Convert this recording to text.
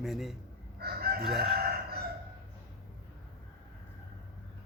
Diler.